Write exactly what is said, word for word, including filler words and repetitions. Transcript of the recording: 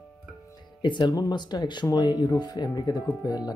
এই স্যালমন মাছটা একসময় ইউরোপ আমেরিকাতে খুব।